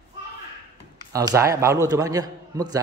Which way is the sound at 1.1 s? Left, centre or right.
Centre.